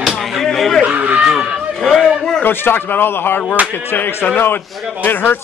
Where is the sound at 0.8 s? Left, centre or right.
Right.